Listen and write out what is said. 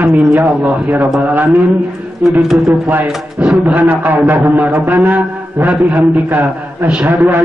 Amin ya Allah ya Rabbal alamin. Ini ditutup wae. Subhanaka Allahumma rabbana wa bihamdika asyhadu.